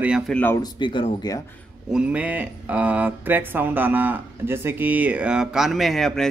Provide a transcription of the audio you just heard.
या फिर loud speaker हो गया, उनमें क्रैक साउंड आना, जैसे कि कान में है अपने।